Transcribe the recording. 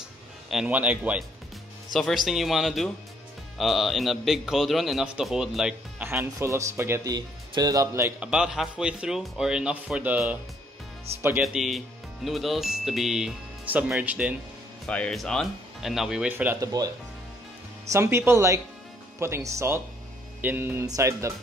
And 1 egg white. So first thing you want to do, in a big cauldron, enough to hold like a handful of spaghetti, fill it up like about halfway through, or enough for the spaghetti noodles to be submerged in. Fire is on, and now we wait for that to boil. Some people like putting salt inside the